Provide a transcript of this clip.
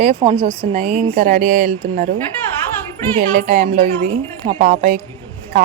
Phones వస్తున్నాయి, ఇంకా ready అయ్యి వెళ్తున్నారు. ఇంకా వెళ్ళే టైంలో ఇది మా పాప.